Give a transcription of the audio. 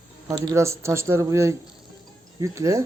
Hadi biraz taşları buraya yükle.